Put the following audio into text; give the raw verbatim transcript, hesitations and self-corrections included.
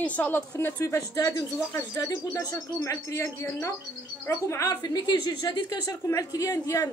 ان شاء الله دخلنا تويبه جداد وزواقه جداد، قلنا نشاركوهم مع ال clients ديالنا. راكم عارفين ملي كيجي الجديد كنشاركو مع ال clients ديالنا.